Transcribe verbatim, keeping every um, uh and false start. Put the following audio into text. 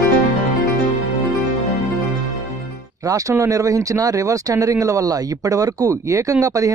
రాష్ట్రంలో నిర్వహించిన రివర్స్ టెండరింగ్ల వల్ల ఇప్పటి వరకు ఏకంగా పదిహేను.